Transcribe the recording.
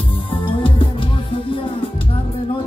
Hoy es hermoso día, tarde, noche.